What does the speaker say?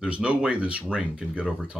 There's no way this ring can get over top.